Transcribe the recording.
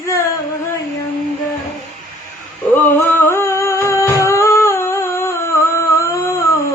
যায় আঙ্গার। ও।